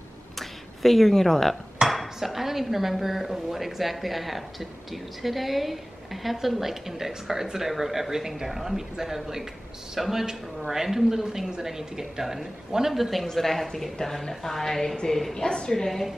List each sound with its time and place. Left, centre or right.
0.4 s speech: centre
1.8 s dishes: centre
2.1 s a woman's voice: centre